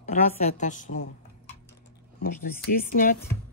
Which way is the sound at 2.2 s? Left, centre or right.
Left.